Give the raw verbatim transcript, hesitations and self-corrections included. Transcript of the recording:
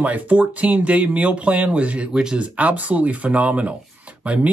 My fourteen day meal plan, which, which is absolutely phenomenal. My meal